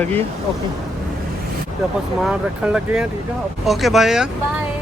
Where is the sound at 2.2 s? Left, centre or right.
Centre.